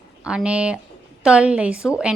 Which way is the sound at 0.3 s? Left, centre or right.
Centre.